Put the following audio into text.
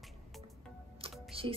She